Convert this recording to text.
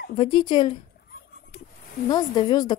Водитель нас довез до